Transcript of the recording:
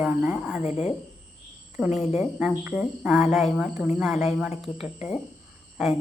ആണ്. അതിൽ തുണിയിൽ നമുക്ക് തുണി നാലായി മടക്കിയിട്ടിട്ട്.